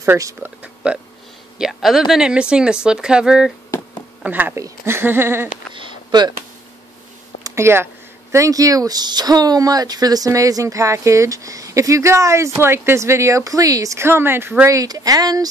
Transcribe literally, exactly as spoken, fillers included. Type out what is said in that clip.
First book. But yeah, other than it missing the slipcover, I'm happy. But yeah, thank you so much for this amazing package. If you guys like this video, please comment, rate, and